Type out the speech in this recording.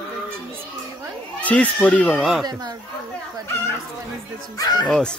The cheese puri one. Cheese puri one. Oh, okay. Them are good, but the most one is the cheese puri. Oh,